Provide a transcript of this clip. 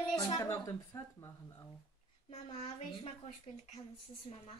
Man kann auf dem Pferd machen auch. Mama, wenn ich mal spielen kann, ist es Mama.